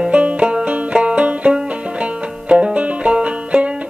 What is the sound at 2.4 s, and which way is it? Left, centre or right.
Music, right.